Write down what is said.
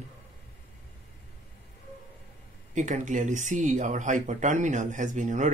You can clearly see our HyperTerminal has been